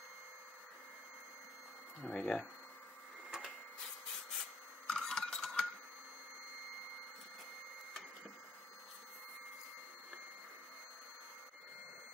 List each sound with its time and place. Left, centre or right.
2.0 s speech: centre
3.3 s printer: centre
4.8 s a sound: centre